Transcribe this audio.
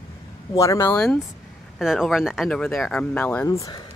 Watermelons, and then over on the end over there are melons.